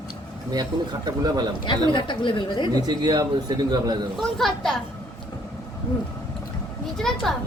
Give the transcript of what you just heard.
আমি এখনই খাটটা খুলে পেলাম। এখনই খাটটা খুলে ফেলবে, তাই তো? নিচে গিয়ে সেটিং করে ফেলা যাবো। কোন খাটটা? হুম। নিচে রাখবা?